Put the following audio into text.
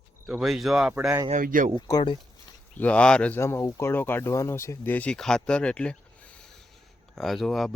તો ભાઈ જો આપણે અહીંયા આવી ગયા ઉકળે. જો આ રજામાં ઉકળો કાઢવાનો છે, દેશી ખાતર એટલે. આ જો આ.